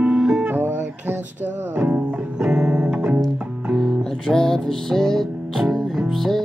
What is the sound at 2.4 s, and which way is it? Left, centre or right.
Music, right.